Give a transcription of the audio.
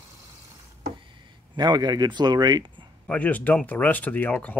Now we got a good flow rate. I just dumped the rest of the alcohol.